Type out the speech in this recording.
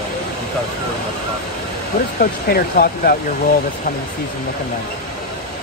I'm trying to score as much as possible. What does Coach Painter talk about your role this coming season looking like?